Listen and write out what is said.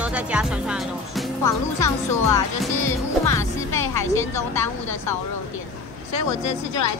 后再加酸酸的东西。网络上说啊，就是屋马是被海鲜粥耽误的烧肉店，所以我这次就来。